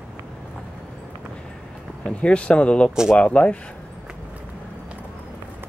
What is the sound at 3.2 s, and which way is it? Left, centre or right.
Speech, centre.